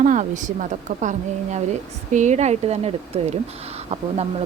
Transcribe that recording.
ആവശ്യം അതൊക്കെ പറഞ്ഞു കഴിഞ്ഞാൽ അവർ സ്പീഡായിട്ട് തന്നെ എടുത്തു തരും. അപ്പോൾ നമ്മൾ.